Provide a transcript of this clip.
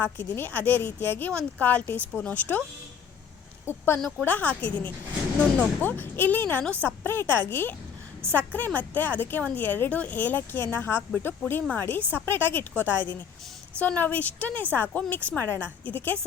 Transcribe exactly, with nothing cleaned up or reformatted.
ಹಾಕಿದ್ದೀನಿ. ಅದೇ ರೀತಿಯಾಗಿ ಒಂದು ಕಾಲು ಟೀ ಸ್ಪೂನಷ್ಟು ಉಪ್ಪನ್ನು ಕೂಡ ಹಾಕಿದ್ದೀನಿ, ನುಣ್ಣುಪ್ಪು. ಇಲ್ಲಿ ನಾನು ಸಪ್ರೇಟಾಗಿ ಸಕ್ಕರೆ ಮತ್ತು ಅದಕ್ಕೆ ಒಂದು ಎರಡು ಏಲಕ್ಕಿಯನ್ನು ಹಾಕಿಬಿಟ್ಟು ಪುಡಿ ಮಾಡಿ ಸಪ್ರೇಟಾಗಿ ಇಟ್ಕೋತಾ ಇದ್ದೀನಿ. ಸೊ ನಾವು ಇಷ್ಟನ್ನೇ ಸಾಕು, ಮಿಕ್ಸ್ ಮಾಡೋಣ ಇದಕ್ಕೆ.